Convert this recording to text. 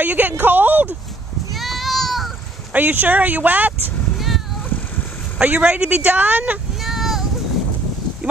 Are you getting cold? No. Are you sure? Are you wet? No. Are you ready to be done? No.